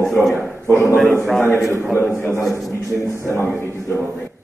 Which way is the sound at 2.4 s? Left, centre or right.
Centre.